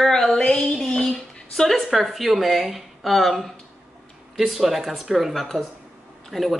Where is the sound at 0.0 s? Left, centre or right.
Centre.